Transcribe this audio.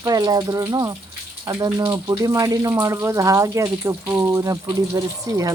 ಎಲ್ಲಾದ್ರೂ ಅದನ್ನು ಪುಡಿ ಮಾಡಿನೂ ಮಾಡ್ಬೋದು, ಹಾಗೆ ಅದಕ್ಕೆ ಉಪ್ಪಿನ ಪುಡಿ ಬೆರೆಸಿ.